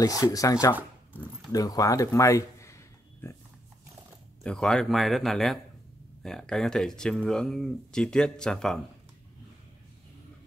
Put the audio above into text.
Lịch sự sang trọng, đường khóa được may, đường khóa được may rất là nét. Các anh có thể chiêm ngưỡng chi tiết sản phẩm.